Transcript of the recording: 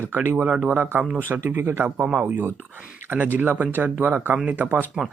કડીવાલા દ્વારા કામનું સર્ટિફિકેટ આપવામાં આવ્યું હતું અને જિલ્લા પંચાયત દ્વારા કામની તપાસ પણ.